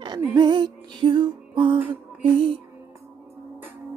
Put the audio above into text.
And make you want me.